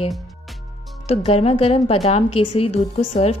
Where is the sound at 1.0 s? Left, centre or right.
Left.